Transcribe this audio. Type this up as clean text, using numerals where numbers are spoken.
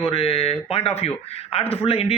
ஒரு point of view. அடுத்து ஃபுல்லாக.